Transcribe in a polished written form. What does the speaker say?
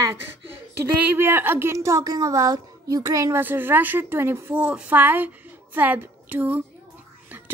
Back. Today we are again talking about Ukraine versus Russia 24 5 Feb 2.